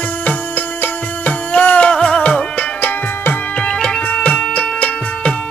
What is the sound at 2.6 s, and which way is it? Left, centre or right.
Tabla, left.